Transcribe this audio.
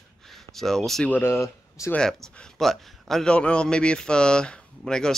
So we'll see what happens. But I don't know, maybe if when I go to